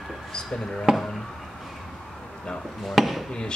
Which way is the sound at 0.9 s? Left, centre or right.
Centre.